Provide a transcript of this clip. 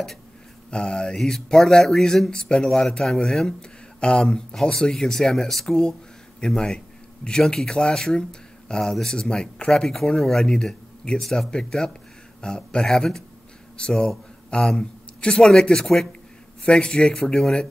He's part of that reason. Spend a lot of time with him. Also, you can say I'm at school in my junky classroom. This is my crappy corner where I need to get stuff picked up, but haven't. So just want to make this quick. Thanks, Jake, for doing it.